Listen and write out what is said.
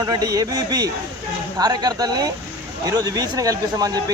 ABVP కార్యకర్తల్ని ఈరోజు వీసీని కల్పిస్తామని చెప్పి.